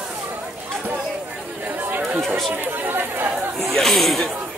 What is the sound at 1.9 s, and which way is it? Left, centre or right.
Chatter, right.